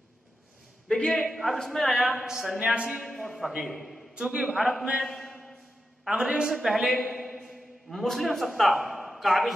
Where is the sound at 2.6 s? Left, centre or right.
Right.